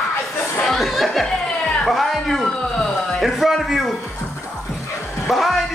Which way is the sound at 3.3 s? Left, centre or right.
Centre.